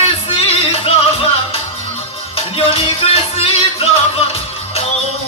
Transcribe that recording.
Njoni.